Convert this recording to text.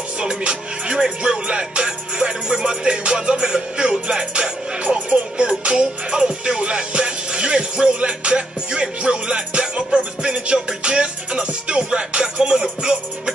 On me. You ain't real like that. Riding with my day ones, I'm in the field like that. Can't phone for a fool, I don't deal like that. You ain't real like that. You ain't real like that. My brother's been in jail for years, and I still right back. I'm on the block with